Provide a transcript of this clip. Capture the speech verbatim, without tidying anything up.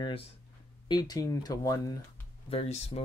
eighteen to one, very smooth.